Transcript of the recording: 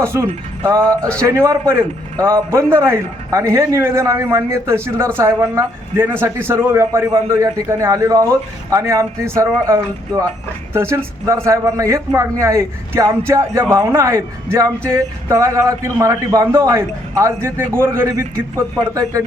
पासून शनिवारपर्यंत बंद राहील आणि हे निवेदन आम्ही माननीय तहसीलदार साहेबांना देण्यासाठी सर्व व्यापारी बांधव या ठिकाणी आलेलो आहोत. आणि आमची सर्व तहसीलदार साहेबांना हेच मागणी आहे की आमच्या ज्या भावना आहेत, जे आमचे तळागाळातील मराठी बांधव आहेत, आज जे ते गोरगरिबीत खितपत पडतायत.